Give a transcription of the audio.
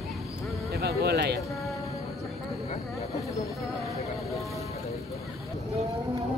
Sepak bola ya.